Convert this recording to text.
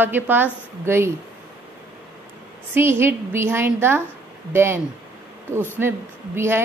के पास गई। She hid behind the den, तो उसने